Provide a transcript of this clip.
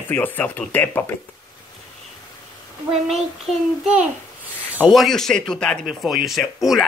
For yourself today, Poppet? We're making this. And what you say to Daddy before? You say, ooh la.